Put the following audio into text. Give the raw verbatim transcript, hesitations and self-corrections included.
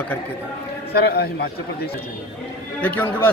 करके दें। सर, हिमाचल प्रदेश चाहिए। देखिए, उनके पास।